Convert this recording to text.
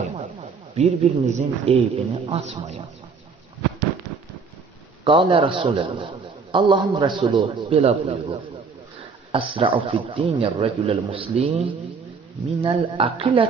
Bir-birinizin eybini açmayın. Qalə Rasulullah. Allahın Rəsulu belə buyurur. Əsra'u fid-dinir rəculul muslim minəl əqiləti.